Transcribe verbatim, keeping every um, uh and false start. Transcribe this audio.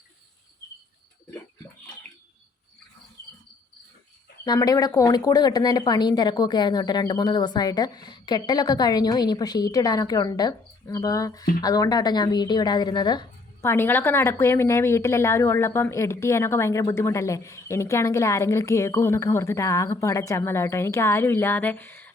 നമ്മുടെ ഇവിടെ കോണിക്കൂട് കെട്ടുന്നതിന്റെ പണിയും തിരക്കുമൊക്കെ ആയിരുന്നു കേട്ടോ രണ്ട് മൂന്ന് ദിവസമായിട്ട്. കെട്ടലൊക്കെ കഴിഞ്ഞു, ഇനിയിപ്പോൾ ഷീറ്റ് ഇടാനൊക്കെ ഉണ്ട്. അപ്പോൾ അതുകൊണ്ടാട്ടോ ഞാൻ വീഡിയോ ഇടാതിരുന്നത്. പണികളൊക്കെ നടക്കുകയും പിന്നെ വീട്ടിലെല്ലാവരും ഉള്ളപ്പം എഡിറ്റ് ചെയ്യാനൊക്കെ ഭയങ്കര ബുദ്ധിമുട്ടല്ലേ. എനിക്കാണെങ്കിൽ ആരെങ്കിലും കേൾക്കുമോ എന്നൊക്കെ ഓർത്തിട്ട് ആകെപ്പാടെ ചമ്മലാട്ടോ. എനിക്ക് ആരും ഇല്ലാതെ.